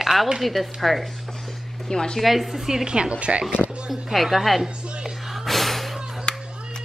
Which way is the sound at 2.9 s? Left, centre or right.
Right.